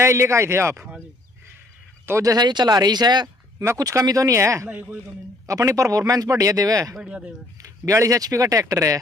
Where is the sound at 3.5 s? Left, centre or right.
Right.